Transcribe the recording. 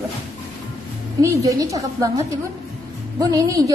Ini hijaunya cakep banget ya Bun. Bun, ini hijau.